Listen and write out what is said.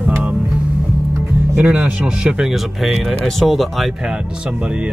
International shipping is a pain. I sold an iPad to somebody.